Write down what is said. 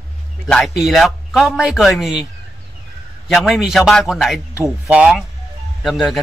หลายปีแล้วก็ไม่เคยมี ยังไม่มีชาวบ้านคนไหนถูกฟ้อง ดำเนินค